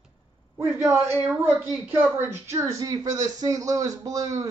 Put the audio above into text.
We've got a rookie coverage jersey for the St. Louis Blues,